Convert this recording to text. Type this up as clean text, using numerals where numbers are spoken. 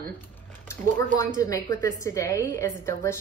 What we're going to make with this today is a delicious